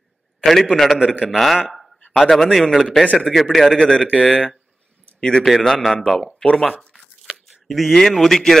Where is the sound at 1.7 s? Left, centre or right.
Centre.